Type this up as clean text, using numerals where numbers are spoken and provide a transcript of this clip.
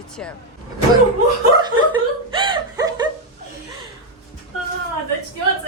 Начнется.